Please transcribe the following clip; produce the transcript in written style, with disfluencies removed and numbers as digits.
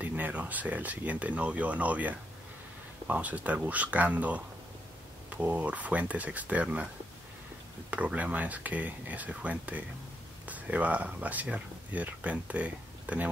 Dinero, sea el siguiente novio o novia. Vamos a estar buscando por fuentes externas. El problema es que esa fuente se va a vaciar y de repente tenemos